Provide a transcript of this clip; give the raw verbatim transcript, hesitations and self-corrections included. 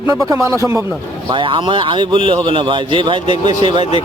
আপনার পক্ষে মানা সম্ভব না। ভাই, আমার আমি বললে হবে না ভাই, যে ভাই দেখবে সে ভাই।